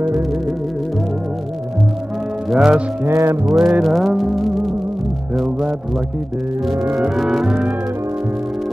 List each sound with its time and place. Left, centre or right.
2.5 s music: centre
3.1 s music: right
3.4 s music: centre
7.0 s music: centre